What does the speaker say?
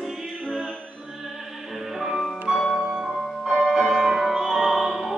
S'il me plaît.